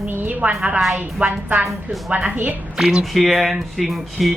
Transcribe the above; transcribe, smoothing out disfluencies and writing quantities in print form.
นี้วันอะไร วันจันทร์ถึงวันอาทิตย์ 今天星期。